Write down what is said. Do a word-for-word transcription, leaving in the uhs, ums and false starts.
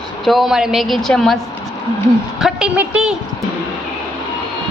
જો, અમારે મેગી છે મસ્ત ખટ્ટી મીઠી.